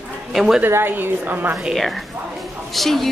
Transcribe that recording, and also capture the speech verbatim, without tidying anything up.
And what did I use on my hair? She used